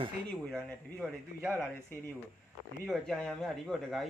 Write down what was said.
ဆေးလေးဝေတာနဲ့ တပည့်တော်လေး သူရလာတဲ့ဆေးလေးကို တပည့်တော်ကြံရမြ တပည့်တော်တကာ။